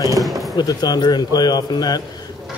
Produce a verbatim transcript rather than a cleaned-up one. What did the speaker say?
With the Thunder and playoff and that.